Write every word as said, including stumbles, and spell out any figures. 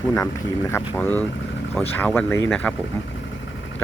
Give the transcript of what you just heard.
ผู้นำทีมนะครับของของเช้าวันนี้นะครับผม